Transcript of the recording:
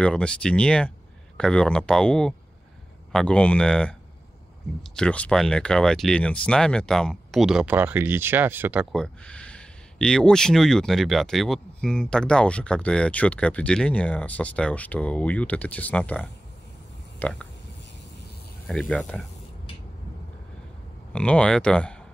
На стене, ковер на полу, огромная трехспальная кровать «Ленин с нами», там пудра, прах Ильича, все такое. И очень уютно, ребята. И вот тогда уже, когда я четкое определение составил, что уют — это теснота. Так, ребята. Ну, а это